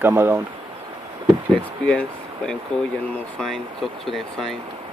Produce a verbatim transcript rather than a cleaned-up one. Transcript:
Come around. Experience for encourage them more fine, talk to them fine.